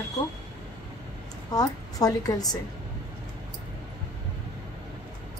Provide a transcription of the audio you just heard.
को और फॉलिकल से।